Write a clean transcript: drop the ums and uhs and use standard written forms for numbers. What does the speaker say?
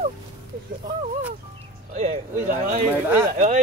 Ôi giời ơi, ôi giời ơi.